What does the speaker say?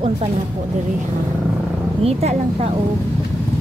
Pa nako diri ha. Ngita lang ta og.